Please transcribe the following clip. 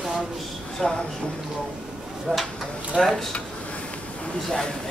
Wethouders Sarah Rijks. En die zeiden: